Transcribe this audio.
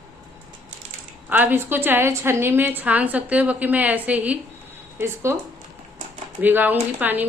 आप इसको चाहे छन्नी में छान सकते हो, बाकी मैं ऐसे ही इसको भिगाऊंगी पानी।